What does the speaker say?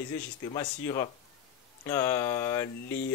Justement sur les